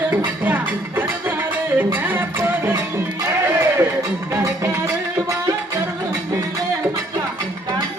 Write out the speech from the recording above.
மச்சான் கருதாரு போகையிலே கருவா கருது மேலே மச்சான்.